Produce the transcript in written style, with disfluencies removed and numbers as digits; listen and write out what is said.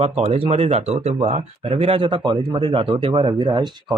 कॉलेजमध्ये जातो तेव्हा रविराज आता कॉलेजमध्ये जातो तेव्हा रविराज.